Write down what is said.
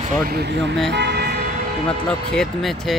Short video में कि मतलब खेत में थे।